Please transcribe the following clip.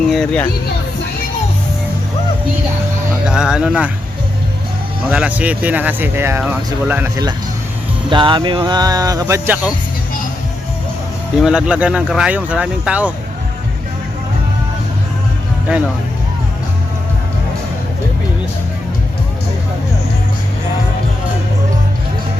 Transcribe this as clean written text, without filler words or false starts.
Area. Mag ano na. Mag alas 7 na kasi kaya magsimula na sila. Dami mga kabadyak oh. Di malaglagan ng karayom sa daming tao. Ayan oh.